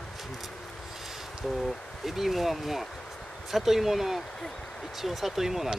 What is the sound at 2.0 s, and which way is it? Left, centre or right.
Speech, centre.